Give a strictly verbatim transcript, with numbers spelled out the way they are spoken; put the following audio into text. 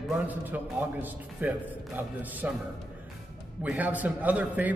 It runs until August fifth of this summer. We have some other favorites.